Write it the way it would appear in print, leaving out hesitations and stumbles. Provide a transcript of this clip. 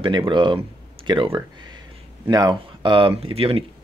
Been able to get over. Now, if you have any